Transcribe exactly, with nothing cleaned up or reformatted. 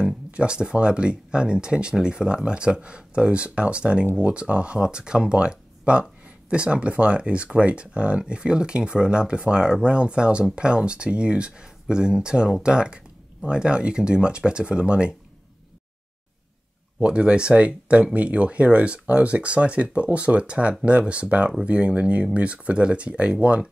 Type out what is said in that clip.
And justifiably and intentionally for that matter, those outstanding awards are hard to come by. But this amplifier is great, and if you're looking for an amplifier around thousand pounds to use with an internal D A C, I doubt you can do much better for the money. What do they say? Don't meet your heroes. I was excited but also a tad nervous about reviewing the new Music Fidelity A one.